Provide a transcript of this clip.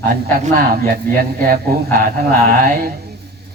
อันจักมาเบียดเบียนแก่ฝูงข้าทั้งหลาย